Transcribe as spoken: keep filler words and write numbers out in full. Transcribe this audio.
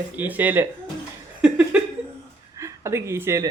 കീശയില്, അത് കീശയില്.